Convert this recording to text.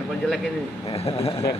Paling jelek ini.